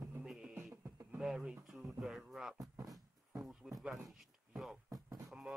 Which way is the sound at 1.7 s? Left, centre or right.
Centre.